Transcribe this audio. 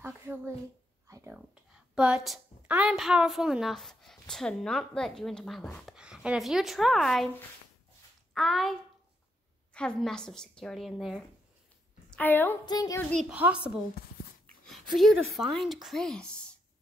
Actually, I don't. But I am powerful enough to not let you into my lab. And if you try, I have massive security in there. I don't think it would be possible for you to find Chris.